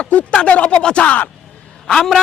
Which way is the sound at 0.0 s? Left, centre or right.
Left.